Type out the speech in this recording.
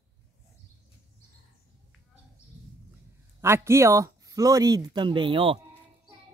Aqui, ó, florido também, ó.